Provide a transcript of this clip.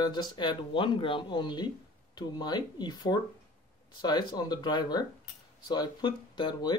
I'll just add 1 gram only to my effort size on the driver. So I put that weight.